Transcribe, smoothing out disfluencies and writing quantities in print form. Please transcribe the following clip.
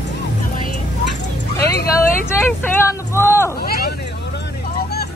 There you go, AJ. Stay on the ball. Hold on it, hold on it.